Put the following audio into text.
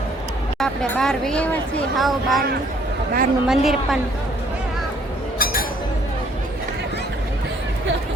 આપણે બહાર વહી છીએ, હાવ બહારનું મંદિર પણ.